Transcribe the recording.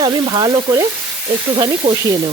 আমি ভালো করে একটুখানি কষিয়ে নেব।